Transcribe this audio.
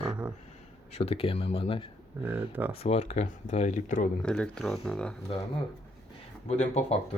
Що таке ММА, знаєш? Да. Сварка, да, електродом. Електродна, да. Да, ну, будемо по факту.